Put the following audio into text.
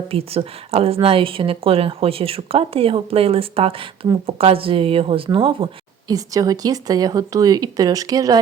Піцу, але знаю, що не кожен хоче шукати його в плейлистах, тому показую його знову. Із цього тіста я готую і пиріжки.